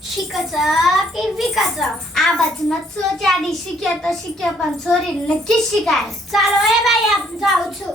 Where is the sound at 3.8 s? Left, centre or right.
Centre.